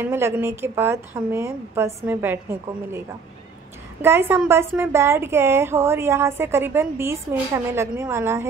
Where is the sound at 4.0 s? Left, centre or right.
Centre.